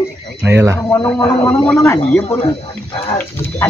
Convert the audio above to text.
Nah, iyalah. Monong monong monong monong aja pun.